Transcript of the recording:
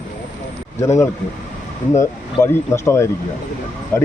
ജനങ്ങൾക്ക് ഇന്ന് വഴി നഷ്ടമായിരിക്കുകയാണ്.